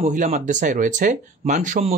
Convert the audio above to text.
মহিলা মাদ্রাসায় রয়েছে মানসম্মত।